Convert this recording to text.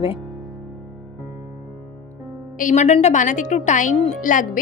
এই মাটনটা বানাতে একটু টাইম লাগবে।